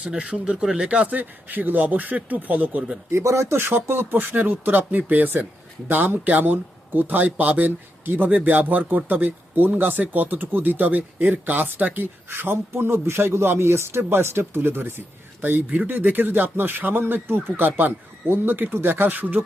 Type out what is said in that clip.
সুন্দর করে লেখা আছে, সেগুলো অবশ্যই একটু ফলো করবেন। এবার হয়তো সকল প্রশ্নের উত্তর আপনি পেয়েছেন। দাম কেমন, কোথায় পাবেন, কিভাবে ব্যবহার করতে হবে, কোন গাছে কতটুকু দিতে হবে, এর কাজটা কি, সম্পূর্ণ বিষয়গুলো আমি step by step তুলে ধরেছি। তাই এই ভিডিওটি দেখে যদি আপনার সামান্য একটু উপকার পান, অন্যকে একটু দেখার সুযোগ।